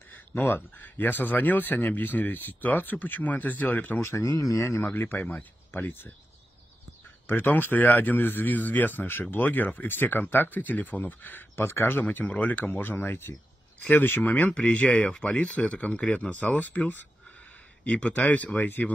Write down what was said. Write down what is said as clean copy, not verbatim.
Ну ладно, я созвонился, они объяснили ситуацию, почему это сделали, потому что они меня не могли поймать, полиция. При том, что я один из известнейших блогеров, и все контакты телефонов под каждым этим роликом можно найти. В следующий момент, приезжаю я в полицию, это конкретно Саласпилс, и пытаюсь войти.